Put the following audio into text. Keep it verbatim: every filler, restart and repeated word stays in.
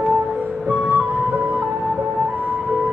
(no speech)